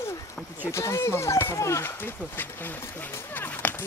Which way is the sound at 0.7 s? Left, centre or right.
Left.